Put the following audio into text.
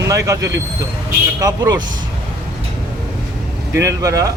অন্যায় কাজে লিপ্ত, কাপুরুষ। দিনের বেলা।